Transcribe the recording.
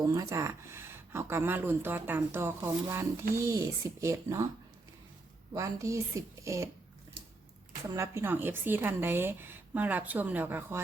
นะจ๊ะ เฮาก็มาลุ้นต่อตามต่อของวันที่ 11 เนาะ วันที่ 11 สำหรับพี่น้อง FC ท่านใดมารับชมแล้วก็ขอ